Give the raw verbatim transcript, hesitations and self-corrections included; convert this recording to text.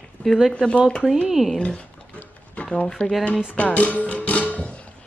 You lick the bowl clean. Don't forget any spots.